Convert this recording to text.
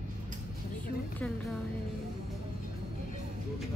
Shoot चल रहा है।